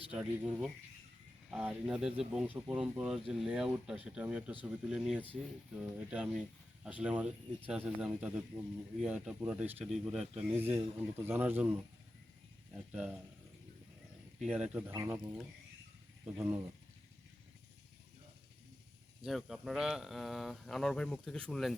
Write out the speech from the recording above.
Study করব। আর এনাদের যে বংশ পরম্পরার যে লেআউটটা, সেটা আমি একটা ছবি তুলে নিয়েছি। তো এটা আমি আসলে আমার ইচ্ছা আছে যে আমি তাদের ইয়াটা পুরোটা স্টাডি করে একটা নিজে অন্তত জানার জন্য একটা ক্লিয়ার একটা ধারণা পাবো। তো ধন্যবাদ। যাই হোক, আপনারা আনোয়ার ভাইয়ের মুখ থেকে শুনলেন।